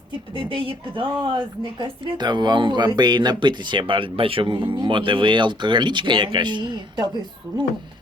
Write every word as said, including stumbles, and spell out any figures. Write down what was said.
Придає праздника, Та вам аби і напитися, ба- бачу, моде ви алкоголічка Я якась. Ні. Та ви су- ну,